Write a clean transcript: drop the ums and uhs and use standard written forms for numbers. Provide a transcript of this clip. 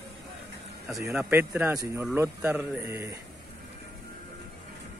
La señora Petra, el señor Lothar.